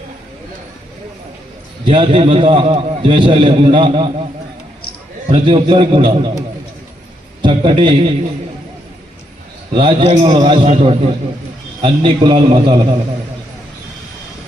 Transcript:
జాతి మత ద్వేషాలు లేకుండా ప్రతి ఒక్కరికి కూడా చక్కటి రాజ్యాంగంలో రాసినటువంటి అన్ని కులాలు మతాలు.